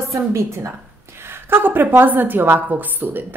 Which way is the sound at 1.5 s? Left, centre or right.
Right.